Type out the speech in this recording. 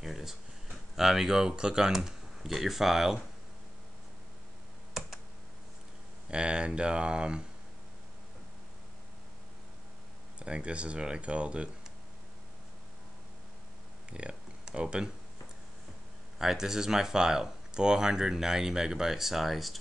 Here it is. You go click on get your file, and I think this is what I called it. Yep, open. Alright, this is my file, 490 megabyte sized.